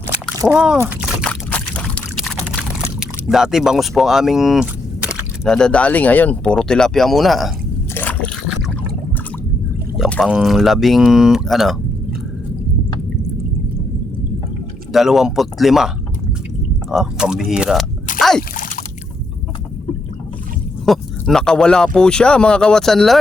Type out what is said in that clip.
Wow. Dati bangus po ang aming nadadali, ngayon puro tilapia muna. Yung pang labing ano 25. Ah, pambihira. Ay! Nakawala po siya, mga kawatsan.